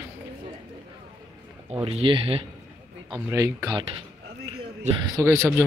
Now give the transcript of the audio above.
और ये है अमराई घाट। तो गाइस सब जो।